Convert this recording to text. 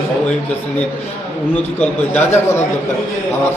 অবহেলিত শ্রেণীর উন্নতিকল্পে যা যা করার দরকার আমরা।